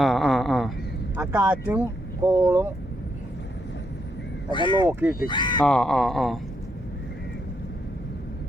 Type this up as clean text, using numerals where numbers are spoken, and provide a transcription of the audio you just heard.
ആ കാറ്റും കോളും ഒക്കെ നോക്കിയിട്ട്. ആ ആ ആ.